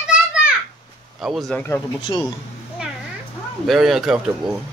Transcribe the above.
I was uncomfortable too. Nah. Very uncomfortable.